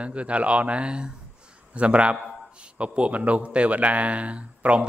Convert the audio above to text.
គឺថាល្អណាស់សម្រាប់ពពួកមនុស្សទេវតាព្រម។